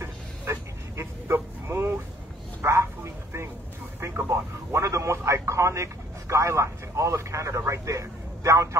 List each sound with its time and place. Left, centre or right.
0.0 s a sound: right
2.6 s bow-wow: right
4.0 s speech: right